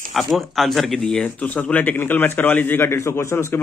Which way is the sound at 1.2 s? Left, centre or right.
Left.